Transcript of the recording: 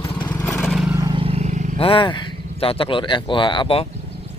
Ah, cocok, Lur, FOH apa?